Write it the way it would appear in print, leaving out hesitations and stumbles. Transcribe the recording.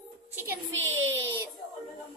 Chicken feet.